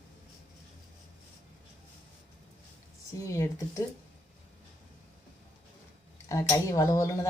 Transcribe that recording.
சீவி எடுத்துட்டு ஆனால் கை வலுவலுன்னு.